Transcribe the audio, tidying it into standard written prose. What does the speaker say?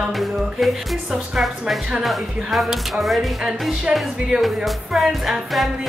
Down below, okay? Please subscribe to my channel if you haven't already, and please share this video with your friends and family.